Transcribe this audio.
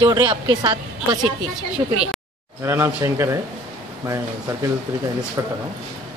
जोड़ रहे आपके साथ, बस इतनी, शुक्रिया। मेरा नाम शंकर है, मैं सर्किल 3 का इंस्पेक्टर हूँ।